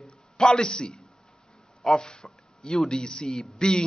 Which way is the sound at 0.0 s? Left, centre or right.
Centre.